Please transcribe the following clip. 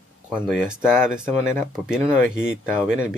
Cuando ya está de esta manera, pues viene una abejita o viene el